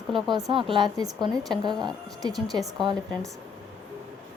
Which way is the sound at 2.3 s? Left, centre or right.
Centre.